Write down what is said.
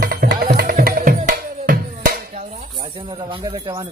వంగ పెట్టావా?